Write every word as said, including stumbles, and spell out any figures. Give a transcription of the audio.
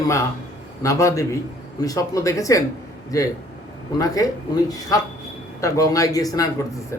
মা নাভা দেবী উনি স্বপ্ন দেখেছেন যে ওনাকে উনি সাতটা গঙ্গায় গিয়ে স্নান করতেছেন।